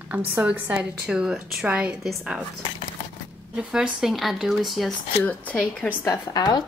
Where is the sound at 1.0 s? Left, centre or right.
Centre.